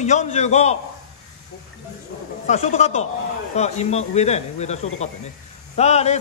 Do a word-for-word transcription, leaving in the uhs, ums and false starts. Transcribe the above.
よんじゅうご。さあショートカット。さあ今上だよね、上田ショートカットやね。さあレース。